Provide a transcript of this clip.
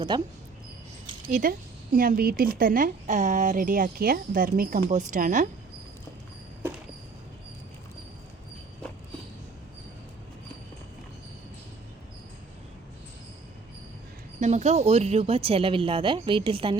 സ്വാഗതം. ഇത് ഞാൻ വീട്ടിൽ തന്നെ റെഡിയാക്കിയ വെർമി കമ്പോസ്റ്റാണ്. നമുക്ക് ഒരു രൂപ ചിലവില്ലാതെ വീട്ടിൽ തന്നെ.